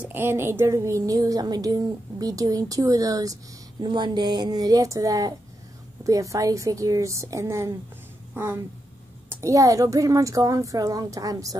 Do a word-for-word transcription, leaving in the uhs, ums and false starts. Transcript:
And a W W E News. I'm gonna do, be doing two of those in one day, and then the day after that will be a fighting figures, and then, um, yeah, it'll pretty much go on for a long time. So.